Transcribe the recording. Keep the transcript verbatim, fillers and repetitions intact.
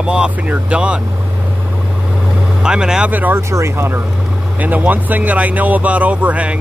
Off and you're done. I'm an avid archery hunter, and the one thing that I know about overhang